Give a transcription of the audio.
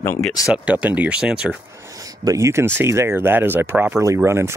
Don't get sucked up into your sensor. But you can see there, that is a properly running